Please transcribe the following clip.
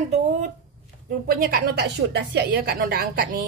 Tu rupanya Kak Noh tak shoot. Dah siap ya, Kak Noh dah angkat ni.